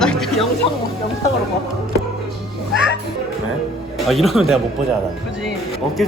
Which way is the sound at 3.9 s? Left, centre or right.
Centre.